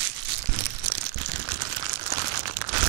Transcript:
(no speech)